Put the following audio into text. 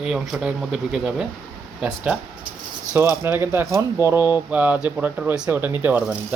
এই অংশটার মধ্যে ঢুকে যাবে প্যাচটা। সো আপনারা কিন্তু এখন বড় যে প্রোডাক্টটা রয়েছে ওটা নিতে পারবেন।